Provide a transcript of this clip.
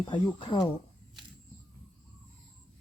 พายุเข้า